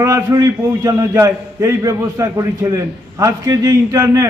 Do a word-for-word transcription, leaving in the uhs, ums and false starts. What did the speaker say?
সরাসরি পৌঁছানো যায় এই ব্যবস্থা করেছিলেন। আজকে যে ইন্টারনেট।